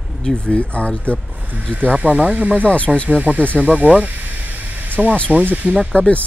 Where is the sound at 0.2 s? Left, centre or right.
Centre.